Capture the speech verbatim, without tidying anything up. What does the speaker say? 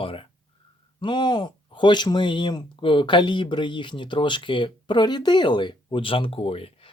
Ну, хоч ми їм е, калібри їхні трошки прорідили у Джанкої.